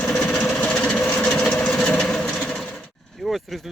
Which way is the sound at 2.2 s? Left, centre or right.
Left.